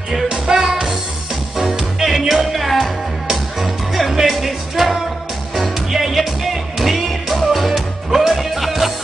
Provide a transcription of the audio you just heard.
You're fine and you're mine. You make me strong. Yeah, you make me boy. Boy, you love.